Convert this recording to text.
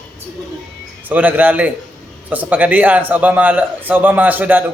So nagrally. So sa Pagadian, sa ubang mga syudad.